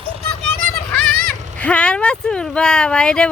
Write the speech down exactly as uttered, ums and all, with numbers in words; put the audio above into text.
হার বাছুর, বাবা এটা।